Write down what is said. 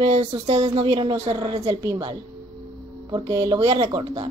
Vez ustedes no vieron los errores del pinball, porque lo voy a recortar.